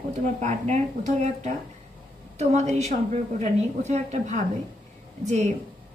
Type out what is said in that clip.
তোমার পার্টনার কোথাও একটা তোমাদের এই সম্পর্কটা নিয়ে কোথাও একটা ভাবে যে।